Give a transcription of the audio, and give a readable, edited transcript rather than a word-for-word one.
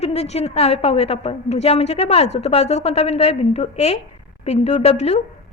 बिंदूंची नावे पाहूयात आपण. भुजा म्हणजे काय? बाजू. तर बाजूवर कोणता बिंदू आहे? बिंदू ए, बिंदू डब्ल्यू.